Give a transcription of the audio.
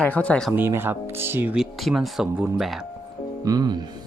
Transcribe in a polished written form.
ครเข้าใจคำนี้ไหมครับ ชีวิตที่มันสมบูรณ์แบบ